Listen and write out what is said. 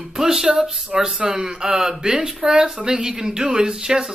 Push-ups or some bench press. I think he can do it. His chest is